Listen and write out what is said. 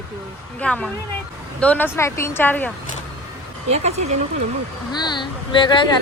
घ्या मग, दोनच नाही, तीन चार घ्या. एकाच ह्याच्या नको ना मग. वेगळ्या घ्या.